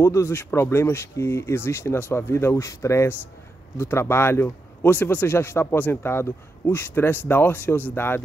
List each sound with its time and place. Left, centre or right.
0.0 s speech: left
0.3 s a man's voice: left